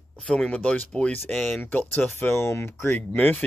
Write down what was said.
Filming with those boys and got to film Greg Murphy.